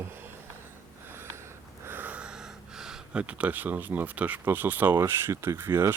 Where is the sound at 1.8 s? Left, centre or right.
Right.